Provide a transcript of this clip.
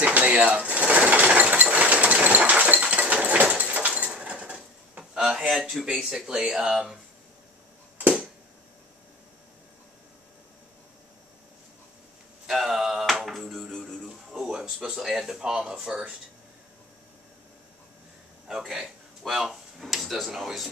Basically, had to basically, oh, I was supposed to add DePalma first. Okay, well, this doesn't always